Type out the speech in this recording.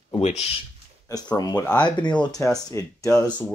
Which, from what I've been able to test, it does